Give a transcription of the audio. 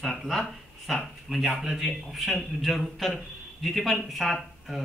7ला 7. म्हणजे आपलं जे ऑप्शन जर उत्तर जिथे पण 7.